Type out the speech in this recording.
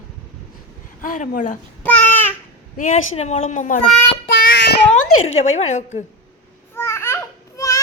ആരെ മോളാ? നിയാഷിന്റെ മോളും മമ്മാടും. ഫോൺ തരില്ല, പോയി പണി വെക്ക്.